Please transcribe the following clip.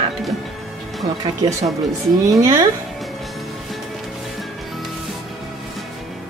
Rápido. Vou colocar aqui a sua blusinha.